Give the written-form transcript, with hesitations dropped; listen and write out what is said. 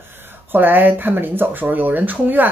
后来他们临走的时候，有人冲院。